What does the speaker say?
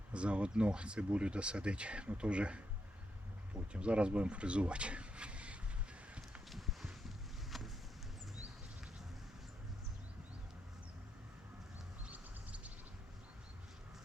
Заодно цибулю досадить, ну то вже потім. Зараз будемо фрезувати.